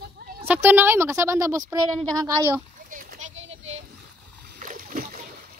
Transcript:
Sakto na oy, magkasaban ta boss Fred ani daghang kayo.